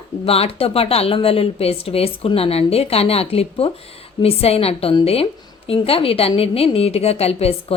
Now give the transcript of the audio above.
వాటితో పాటు అల్లం వెల్లుల్లి పేస్ట్ వేసుకున్నానండి, కానీ ఆ క్లిప్పు మిస్ అయినట్టుంది. ఇంకా వీటన్నిటిని నీట్గా కలిపేసుకొని.